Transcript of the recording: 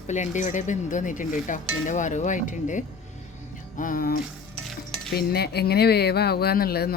കപ്പലണ്ടി ഇവിടെ വെന്ത് വന്നിട്ടുണ്ട് കേട്ടോ. ഇതിന്റെ വറവായിട്ടുണ്ട്. പിന്നെ എങ്ങനെ വേവാവുക എന്നുള്ളത്.